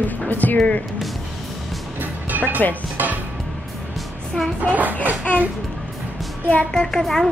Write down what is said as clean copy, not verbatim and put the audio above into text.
What's your breakfast? Sausage and yeah, because I'm